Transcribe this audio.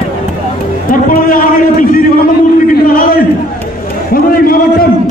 தற்பொழுது ஆடுகளத்தில் சீறி வளம் வந்து கொண்டிருக்கின்ற காலை மதுரை மாவட்டம்.